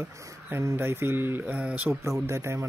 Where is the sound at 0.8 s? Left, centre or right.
Right.